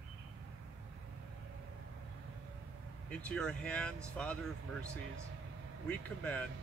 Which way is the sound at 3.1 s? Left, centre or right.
Centre.